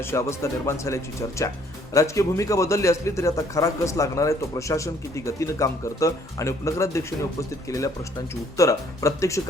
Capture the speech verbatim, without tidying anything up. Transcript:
अशी अवस्था निर्माण झाल्याची चर्चा आहे. राजकीय भूमिका बदलली असली तरी आता खरा कस लागणार आहे तो प्रशासन किती गतीनं काम करतं आणि उपनगराध्यक्षांनी उपस्थित केलेल्या प्रश्नांची उत्तरं प्रत्यक्ष.